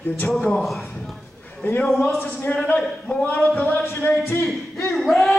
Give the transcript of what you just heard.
You took off. And you know who else isn't here tonight? Milano Collection AT. He ran!